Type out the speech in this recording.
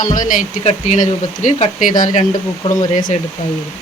നമ്മൾ night cut ചെയ്യുന്ന രൂപത്തിൽ കട്ട് ചെയ്താൽ രണ്ട് പൂക്കളും ഒരേ സൈഡിലേക്കായി വരും.